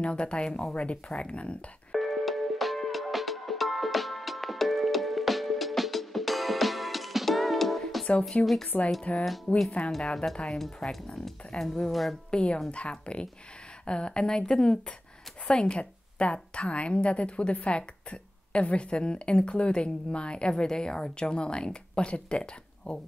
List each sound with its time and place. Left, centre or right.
0.0 s a woman's voice: left
1.9 s music: centre
8.3 s a woman's voice: left
9.8 s speech: centre
12.3 s a woman's voice: left
15.8 s a woman's voice: left